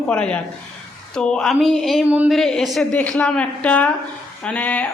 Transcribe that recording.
করা যাক। তো আমি এই মন্দিরে এসে দেখলাম একটা মানে।